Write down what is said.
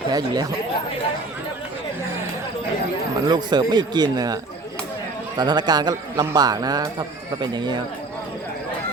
แพ้อยู่แล้ว มันลูกเสิร์ฟไม่กินนะ สถานการณ์ก็ลำบากนะถ้าเป็นอย่างนี้ครับ